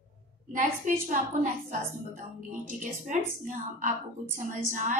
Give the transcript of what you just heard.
Next page मैं आपको next class में बताऊंगी, ठीक है स्टूडेंट्स। यहाँ आपको कुछ समझ ना आए।